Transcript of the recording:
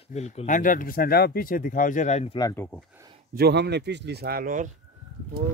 बिल्कुल। 100%। आप पीछे दिखाओ जरा इन प्लांटों को जो हमने पिछली साल और।